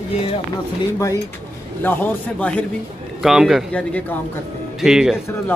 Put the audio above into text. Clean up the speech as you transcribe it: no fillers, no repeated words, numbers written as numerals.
ये अपना सलीम भाई लाहौर से बाहर भी काम कर यानी कि काम करते हैं। ठीक है। सिर्फ।